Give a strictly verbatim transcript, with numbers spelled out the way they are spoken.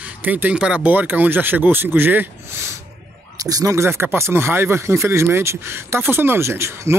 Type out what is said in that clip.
Quem tem parabólica, onde já chegou o cinco G, se não quiser ficar passando raiva, infelizmente, tá funcionando, gente. Não